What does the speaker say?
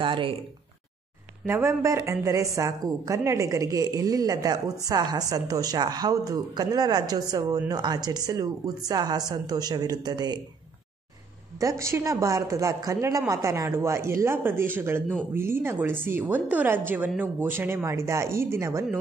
November ಎಂದರೆ ಸಾಕು ಕನ್ನಡಿಗರಿಗೆ ಎಲ್ಲಿಲ್ಲದ ಉತ್ಸಾಹ, ಸಂತೋಷ. ಹೌದು, ಕನ್ನಡ ರಾಜ್ಯೋತ್ಸವವನ್ನು ಆಚರಿಸಲು ಉತ್ಸಾಹ, ಸಂತೋಷವಿರುತ್ತದೆ. ದಕ್ಷಿಣ ಭಾರತದ ಕನ್ನಡ ಮಾತನಾಡುವ ಎಲ್ಲ ಪ್ರದೇಶಗಳನ್ನು ವಿಲೀನಗೊಳಿಸಿ ಒಂದು ರಾಜ್ಯವನ್ನು ಘೋಷಣೆ ಮಾಡಿದ ಈ ದಿನವನ್ನು.